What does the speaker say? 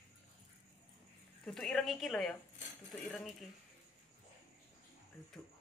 Dudu ireng iki lho ya. Dudu ireng iki. Dudu.